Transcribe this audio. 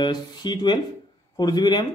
C12, 4 GB RAM.